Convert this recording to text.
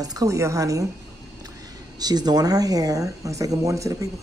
That's Khalia, honey. She's doing her hair. I say good morning to the people.